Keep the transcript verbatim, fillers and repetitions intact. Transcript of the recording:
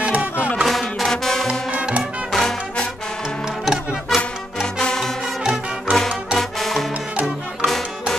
Von der Partie.